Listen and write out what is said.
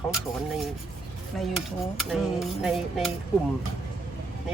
เขาสอนใน ใน YouTube ในกลุ่ม